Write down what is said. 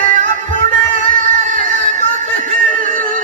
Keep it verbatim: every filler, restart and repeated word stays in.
अपने।